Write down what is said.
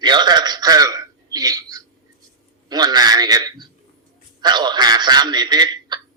เดี๋ยวถ้าอีกงวดหน้านี่ก็ ถ้าออก 53 นี่ติ